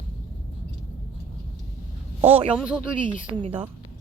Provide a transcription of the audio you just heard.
염소들이 있습니다.